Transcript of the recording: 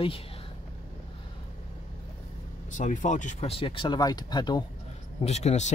So if I just press the accelerator pedal, I'm just going to